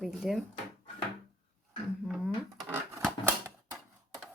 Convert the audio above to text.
Bildim.